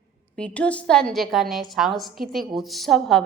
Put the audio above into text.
পীঠস্থান যেখানে সাংস্কৃতিক উৎসব হবে।